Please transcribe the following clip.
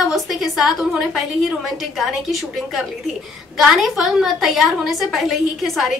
अवस्थी के साथ उन्होंने पहले ही रोमांटिक गाने की शूटिंग कर ली थी। गाने फिल्म तैयार होने से पहले ही खेसारी।